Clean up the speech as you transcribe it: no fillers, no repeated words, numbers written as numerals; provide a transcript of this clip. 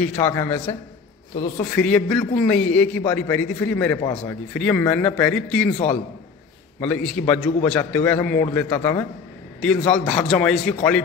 ठीक ठाक हैं वैसे। तो दोस्तों फिर ये बिल्कुल नहीं, एक ही बारी पहरी थी, फिर ये मेरे पास आ गई। फिर ये मैंने पहरी 3 साल, मतलब इसकी बाजू को बचाते हुए ऐसा मोड़ लेता था मैं, 3 साल धाक जमाई इसकी, काली।